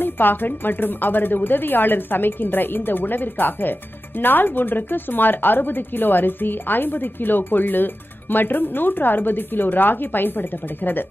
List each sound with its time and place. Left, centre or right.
0.0 s a woman's voice: left